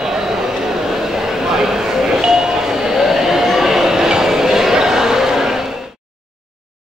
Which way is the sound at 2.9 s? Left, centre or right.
Centre.